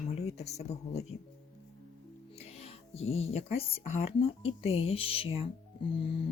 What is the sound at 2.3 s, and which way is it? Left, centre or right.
Speech, left.